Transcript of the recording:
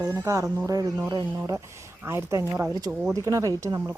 ഇതിനൊക്കെ 600, 700, 800, 1500 അവർ ചോദിക്കണ റേറ്റ് നമ്മൾ.